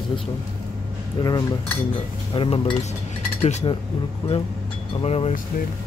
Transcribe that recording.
This one. I remember this Pilsner Urquell, or whatever its name.